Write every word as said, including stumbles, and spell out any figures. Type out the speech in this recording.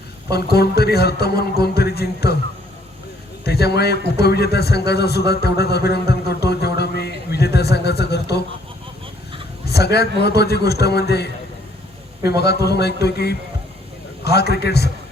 पण कोणतरी हरतं म्हणून कोणतरी जिंकतं. त्याच्यामुळे उपविजेत्या संघाचं सुद्धा तेवढंच अभिनंदन करतो जेवढं मी विजेत्या संघाचं करतो. सगळ्यात महत्त्वाची गोष्ट म्हणजे मी मगापासून ऐकतो की हा क्रिकेट.